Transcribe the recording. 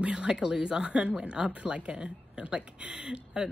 Like a loser and went up like I don't